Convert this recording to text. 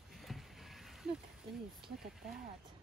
Look at this, look at that.